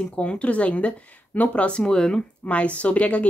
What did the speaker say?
Encontros ainda no próximo ano, mas sobre a